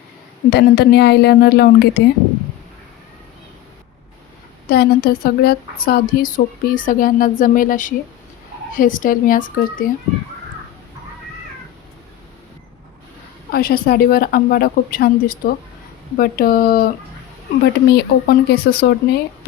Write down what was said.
त्यानंतर मी आयलायनर लावून घेते. त्यानंतर सगळ्यात साधी सोपी सगळ्यांना जमेल अशी हेअरस्टाईल मी आज करते. अशा साडीवर आंबाडा खूप छान दिसतो, but me open केस सोडणे.